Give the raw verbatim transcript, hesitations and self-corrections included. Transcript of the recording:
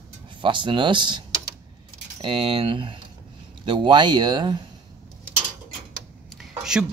Fasteners, and the wire should